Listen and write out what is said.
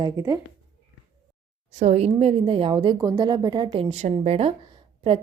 ಆಗಿದೆ. ಸೊ ಇನ್ಮೇಲಿಂದ ಯಾವುದೇ ಗೊಂದಲ ಬೇಡ, ಟೆನ್ಷನ್ ಬೇಡ.